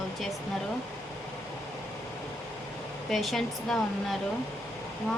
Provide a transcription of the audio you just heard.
చేస్తున్నారు. పేషెంట్స్ గా ఉన్నారు.